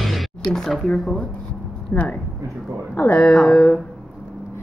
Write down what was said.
You can selfie record? No. It's recording. Hello.